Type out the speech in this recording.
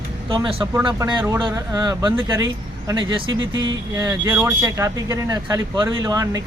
તો અમે સંપૂર્ણપણે રોડ બંધ કરી અને જેસીબીથી જે રોડ છે કાપી કરીને ખાલી ફોર વ્હીલ વાહન નીકળે.